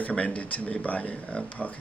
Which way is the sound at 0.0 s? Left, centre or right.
Left.